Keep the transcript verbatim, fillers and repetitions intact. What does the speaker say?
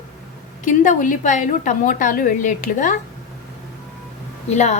కింద ఉల్లిపాయలు టమోటాలు వెళ్ళేట్లుగా ఇలా.